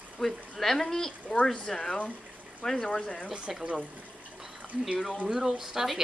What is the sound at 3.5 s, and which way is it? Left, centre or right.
Speech, centre.